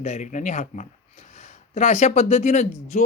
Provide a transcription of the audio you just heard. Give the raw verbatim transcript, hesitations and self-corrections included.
Direct आणि हाक मारला. तर अशा पद्धतीनं जो.